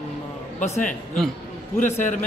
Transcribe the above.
बसें पूरे शहर में।